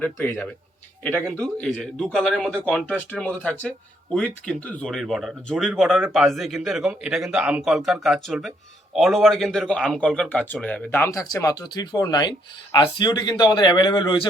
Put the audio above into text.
পেয়ে যাবে। এটা কিন্তু এই যে দু কালারের মধ্যে কন্ট্রাস্টের মধ্যে থাকছে, উইথ কিন্তু জরির বর্ডার। জরির বর্ডারের পাশ দিয়ে কিন্তু এরকম, এটা কিন্তু আমকলকার কাজ চলবে। অল ওভার কিন্তু এরকম আমকলকার কাজ চলে যাবে। দাম থাকছে মাত্র 349। আর সিওডি কিন্তু আমাদের অ্যাভেলেবেল রয়েছে।